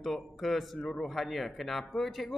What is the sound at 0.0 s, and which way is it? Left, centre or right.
Speech, centre.